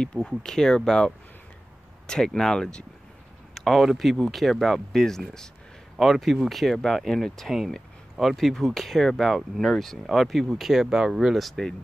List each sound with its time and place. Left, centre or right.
0.0 s speech: centre